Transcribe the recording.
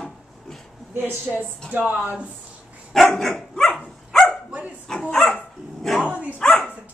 Vicious dogs. What is cool is all of these puppies have